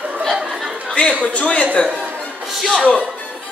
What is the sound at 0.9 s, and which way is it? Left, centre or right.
Speech, left.